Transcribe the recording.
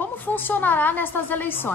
Como funcionará nestas eleições?